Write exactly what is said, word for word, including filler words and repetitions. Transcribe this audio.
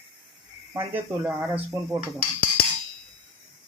மஞ்சத்தூள் அரை ஸ்பூன் போட்டுக்கிறோம்.